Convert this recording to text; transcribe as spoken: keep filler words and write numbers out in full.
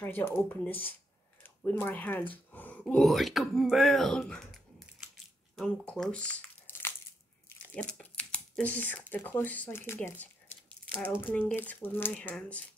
Try to open this with my hands like a man. I'm close. Yep. This is the closest I could get by opening it with my hands.